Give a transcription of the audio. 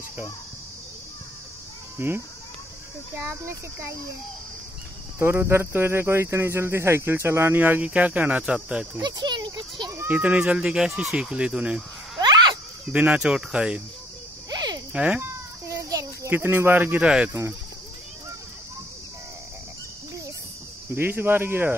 इसका। तो क्या आपने सिखाई है? तो उधर तेरे को इतनी जल्दी साइकिल चलानी आ गई, क्या कहना चाहता है तू? कुछ नहीं, कुछ नहीं। इतनी जल्दी कैसी सीख ली तूने बिना चोट खाए? हैं? कितनी बार गिरा है तू? 20 बार गिरा है।